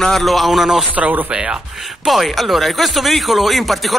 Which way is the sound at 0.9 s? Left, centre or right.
Right.